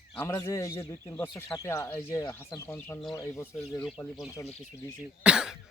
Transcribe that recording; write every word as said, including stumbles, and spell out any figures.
আমরা যে এই যে দুই তিন বছর সাথে আ- এই যে হাসান পঞ্চান্ন, এই বছর যে রূপালী পঞ্চান্ন কিছু দিয়েছি।